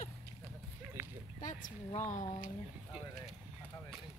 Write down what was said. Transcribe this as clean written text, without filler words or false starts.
That's wrong.